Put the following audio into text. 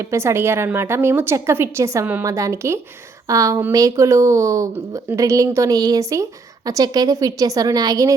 చెప్పేసి అడిగారనమాట. మేము చెక్క ఫిట్ చేసామమ్మ దానికి, మేకులు డ్రిల్లింగ్తో వేసి ఆ చెక్క అయితే ఫిట్ చేశారు. నాగిని.